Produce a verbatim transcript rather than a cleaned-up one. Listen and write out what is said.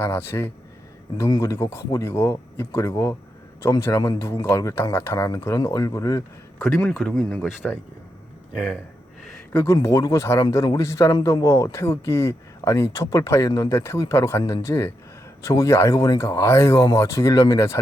하나씩 눈 그리고 코 그리고 입 그리고 좀 지나면 누군가 얼굴 딱 나타나는 그런 얼굴을 그림을 그리고 있는 것이다 이게. 예. 그걸 모르고 사람들은, 우리 집사람도 뭐 태극기 아니 촛불파였는데 태극기파로 갔는지 조국이 알고 보니까 아이고 뭐 죽일 놈이네.